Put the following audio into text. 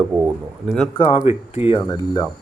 പോകുന്നു. നിങ്ങൾക്ക് ആ വ്യക്തിയാണെല്ലാം.